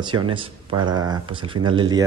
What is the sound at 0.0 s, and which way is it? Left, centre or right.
A man's voice, centre.